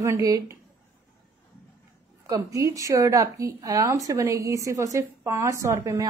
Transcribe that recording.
Complete shirt आपकी आराम से बनेगी, सिर्फ और सिर्फ 500 रुपये में।